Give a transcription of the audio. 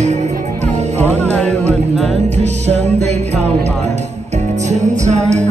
เพราะในวันนั้นที่ฉันได้เข้าไป ถึงใจ